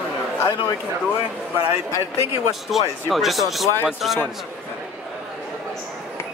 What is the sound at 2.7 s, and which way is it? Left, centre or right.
Speech, centre.